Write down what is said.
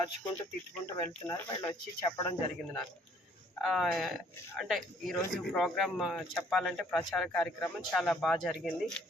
అరుచుకుంటూ తిట్టుకుంటూ వెళ్తున్నారు. వాళ్ళు వచ్చి చెప్పడం జరిగింది నాకు. అంటే ఈరోజు ప్రోగ్రామ్ చెప్పాలంటే ప్రచార కార్యక్రమం చాలా బాగా జరిగింది.